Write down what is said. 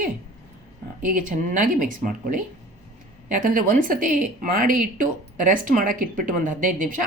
ಹೀಗೆ ಚೆನ್ನಾಗಿ ಮಿಕ್ಸ್ ಮಾಡ್ಕೊಳ್ಳಿ. ಯಾಕಂದರೆ ಒಂದು ಸತಿ ಮಾಡಿ ಇಟ್ಟು ರೆಸ್ಟ್ ಮಾಡೋಕೆ ಇಟ್ಬಿಟ್ಟು ಒಂದು 15 ನಿಮಿಷ.